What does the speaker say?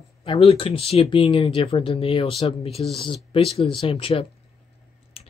I really couldn't see it being any different than the A07 because this is basically the same chip.